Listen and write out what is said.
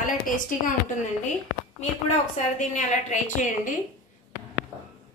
చాలా టేస్టీగా ఉంటుందండి. మీరు కూడా ఒకసారి దీన్ని అలా ట్రై చేయండి.